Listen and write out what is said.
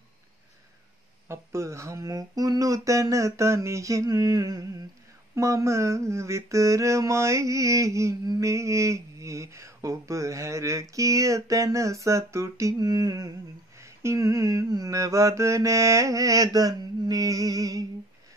අප හමු වුණු තැන තනියෙන් මම විතරමයි ඉන්නේ. ඔබ හැර ගිය තැන සතුටින් ඉන්නවද නෑ දන්නේ.